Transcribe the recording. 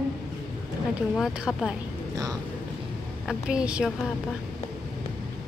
หมายถึงว่าเข้าไป อ๋อ อับบี้ชีวภาพปะ